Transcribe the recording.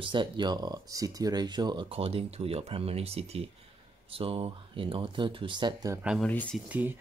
Set your CT ratio according to your primary CT. So in order to set the primary CT,